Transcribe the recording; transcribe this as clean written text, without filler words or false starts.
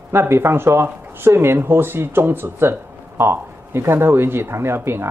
那比方说睡眠呼吸中止症，你看它会引起糖尿病啊。